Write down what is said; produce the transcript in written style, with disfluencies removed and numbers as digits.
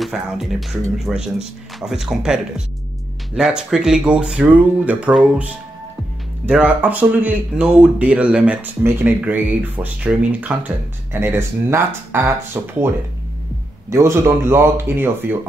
Found in the premium versions of its competitors. Let's quickly go through the pros. There are absolutely no data limits, making it great for streaming content, and it is not ad supported. They also don't log any of your